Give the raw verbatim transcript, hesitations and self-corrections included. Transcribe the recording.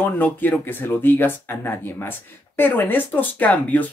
No quiero que se lo digas a nadie más. Pero en estos cambios,